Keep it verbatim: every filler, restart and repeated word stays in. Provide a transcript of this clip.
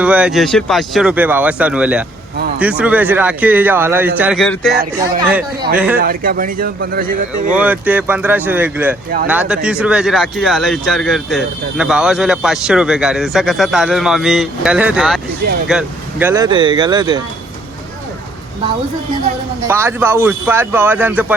घेशील पाचशे रुपये भावास वाल्या. तीस रुपयाची राखी जेवायला विचार करते. लाडक्या बहिणीच्या पंधराशे करते. हो, ते पंधराशे वेगळं ना. आता तीस रुपयाची राखी घ्यायला विचार करते ना, भावाच बोल्या पाचशे रुपये का रे? जसं कसा चालेल मामी? गलत आहे, गल- गलत आहे, गलत आहे. भाऊच नाही. पाच भाऊस, पाच भावाजांचं.